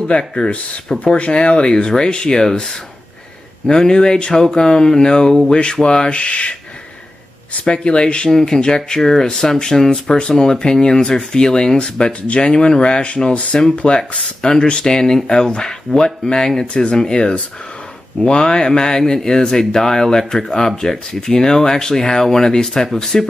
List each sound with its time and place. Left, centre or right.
0.2 s speech: left
0.9 s speech: left
7.6 s speech: left
8.3 s speech: centre